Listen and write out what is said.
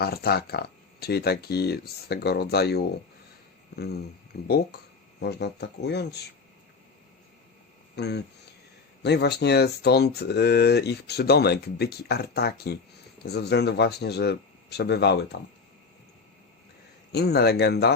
Artaka, czyli taki swego rodzaju Bóg, można tak ująć. No i właśnie stąd ich przydomek, byki Artaki, ze względu właśnie, że przebywały tam. Inna legenda.